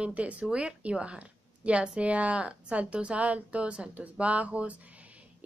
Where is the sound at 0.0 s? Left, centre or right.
Right.